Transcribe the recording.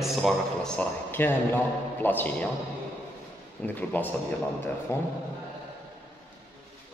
الصباغه خلاص الصراحة كاملة بلاتينيا. عندك البلاصة ديال l'interphone.